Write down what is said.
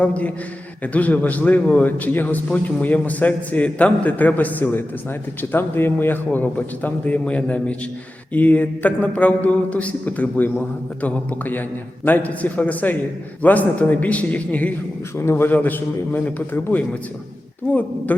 Дуже важливо, чи є Господь у моєму серці там, де треба зцілити, знаєте, чи там, де є моя хвороба, чи там, де є моя неміч. І так направду, то всі потребуємо того покаяння. Навіть ці фарисеї, власне, то найбільший їхній гріх, що вони вважали, що ми не потребуємо цього. Тому,